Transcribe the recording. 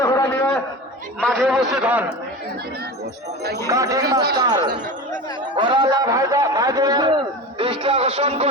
ঘোড়া নিয়ে মাঠে উপস্থিত হন। কাটিং মাস্টার ঘোড়ালা ভাইদের দৃষ্টি আকর্ষণ।